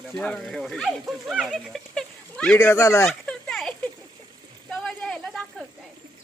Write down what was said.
Video चालू आहे. का माझ्या ह्याला दाखवताय?